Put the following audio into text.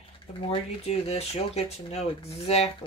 The more you do this, you'll get to know exactly.